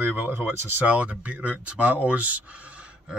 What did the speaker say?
With little bits of salad and beetroot and tomatoes.